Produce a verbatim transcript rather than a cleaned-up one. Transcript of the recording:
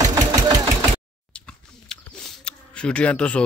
Shooting তো।